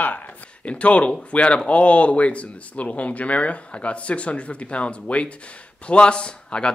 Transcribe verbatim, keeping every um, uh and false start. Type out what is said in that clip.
In total, if we add up all the weights in this little home gym area, I got six hundred fifty pounds of weight, plus I got